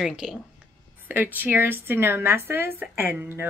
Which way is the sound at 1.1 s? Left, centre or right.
Right.